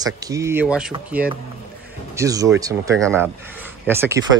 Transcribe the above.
Essa aqui eu acho que é 18, se eu não estou enganado. Essa aqui